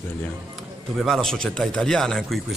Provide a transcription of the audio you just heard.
Dove va la società italiana in cui